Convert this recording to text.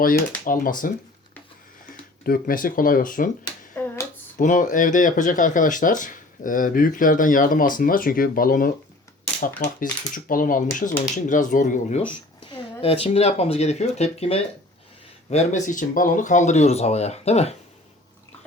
Havayı almasın. Dökmesi kolay olsun. Evet. Bunu evde yapacak arkadaşlar büyüklerden yardım alsınlar. Çünkü balonu takmak, biz küçük balon almışız. Onun için biraz zor oluyor. Evet. Evet, şimdi ne yapmamız gerekiyor? Tepkime vermesi için balonu kaldırıyoruz havaya. Değil mi?